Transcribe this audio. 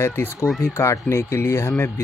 तो इसको भी काटने के लिए हमें।